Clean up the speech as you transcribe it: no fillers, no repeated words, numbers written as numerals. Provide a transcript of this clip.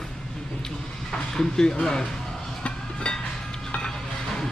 กิมจิอร่อย